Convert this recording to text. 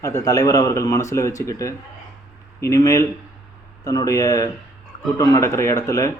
அதை தலைவர் அவர்கள் மனசில் வச்சுக்கிட்டு இனிமேல் தன்னுடைய கூட்டம் நடக்கிற இடத்துல.